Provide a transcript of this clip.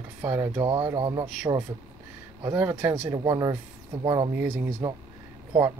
A photodiode. I'm not sure if it, I have a tendency to wonder if the one I'm using is not quite